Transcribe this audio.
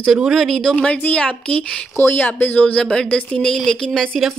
ज़रूर ख़रीदो, मर्ज़ी आपकी, कोई आप पे ज़ोर ज़बरदस्ती नहीं, लेकिन मैं सिर्फ।